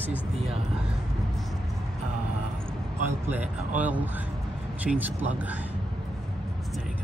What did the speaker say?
This is the oil change plug. There you go.